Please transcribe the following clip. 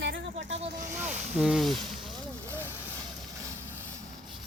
நேரம் போட்டா போதுமா? ம்.